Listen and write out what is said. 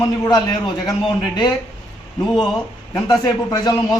మంది కూడా లేరు. జగన్మోహన్ రెడ్డి, నువ్వు ఎంతసేపు ప్రజలను